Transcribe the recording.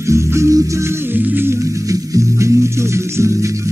Hay mucha alegría, hay mucho pesar.